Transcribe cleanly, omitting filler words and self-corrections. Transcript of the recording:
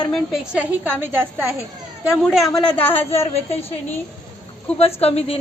रिक्वायरमेंटपेक्षाही कामे जास्त आहे. त्यामुळे आम्हाला 10,000 वेतनश्रेणी खूपच कमी.